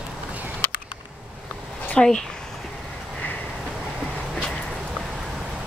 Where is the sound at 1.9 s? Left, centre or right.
Centre.